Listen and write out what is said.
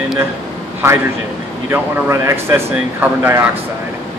Hydrogen. You don't want to run excess in carbon dioxide.